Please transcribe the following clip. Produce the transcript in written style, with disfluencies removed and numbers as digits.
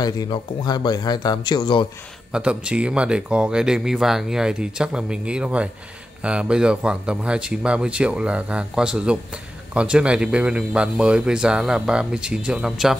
Này thì nó cũng 27 28 triệu rồi. Mà thậm chí mà để có cái đề mi vàng như này thì chắc là mình nghĩ nó phải bây giờ khoảng tầm 29 30 triệu là hàng qua sử dụng. Còn chiếc này thì bên mình bán mới với giá là 39 triệu 500.